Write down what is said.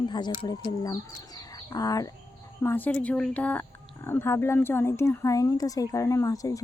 ভাজা করে ফেললাম। আর মাছের ঝোলটা ভাবলাম যে অনেক দিন হয়নি, তো সেই কারণে মাছের।